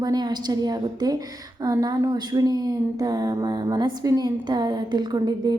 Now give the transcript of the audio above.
ಆಶ್ಚರ್ಯ ಆಗುತ್ತೆ. ನಾನು ಅಶ್ವಿನಿ ಅಂತ, ಮನಸ್ವಿನಿ ಅಂತ ತಿಳ್ಕೊಂಡಿದ್ದೆ.